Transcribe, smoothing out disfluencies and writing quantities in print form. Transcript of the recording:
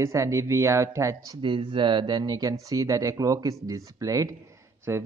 And if we have touched this, then you can see that a clock is displayed. So if